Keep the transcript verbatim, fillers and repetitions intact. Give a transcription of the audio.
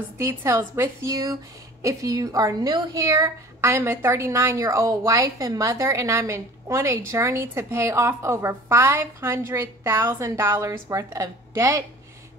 Details with you. If you are new here, I am a thirty-nine year old wife and mother, and I'm in, on a journey to pay off over five hundred thousand dollars worth of debt.